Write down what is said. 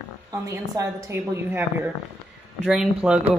On the inside of the table, you have your drain plug over.